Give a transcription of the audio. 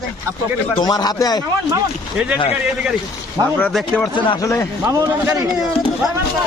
তোমার হাতে আপনারা দেখতে পাচ্ছেন আসলে।